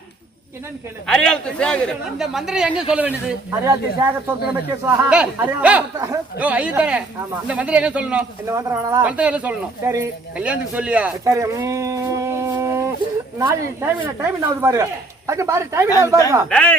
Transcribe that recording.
என்னன்னு கேளு. அரியாலத்து சேகர். இந்த மந்திரம் எங்க சொல்ல வேண்டியது? அரியாலத்தி சேகர் சொர்க்கம் சுவாஹா. யோ, ஐயர் தானே? ஆமா. இந்த மந்திரம் எங்க சொல்லணும்? இந்த மந்திரம் வேணாமா? குளத்துக்கரையில சொல்லணும். சரி. கல்யாணத்துக்கு சொல்லியா? சரி. நாளை டைம் என்ன? டைம் என்ன ஆகுது பாரு. அது பாரு, டைம் என்ன ஆகுது பாருங்க. டேய்.